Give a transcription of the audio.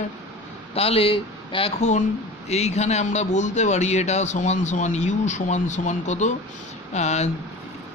তাহলে এখন এইখানে আমরা বলতে পারি এটা সমান সমান ইউ সমান সমান কত?